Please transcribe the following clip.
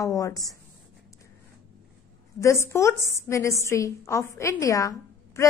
Awards. The Sports Ministry of India.